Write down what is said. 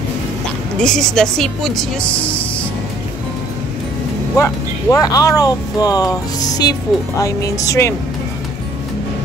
This is the seafood use. We're out of seafood, I mean shrimp.